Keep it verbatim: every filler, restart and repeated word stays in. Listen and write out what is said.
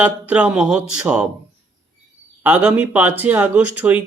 যাত্রা মহোৎসব আগামী পাঁচই আগস্ট হইতে।